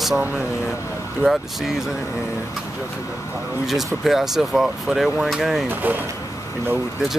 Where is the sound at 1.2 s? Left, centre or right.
Right.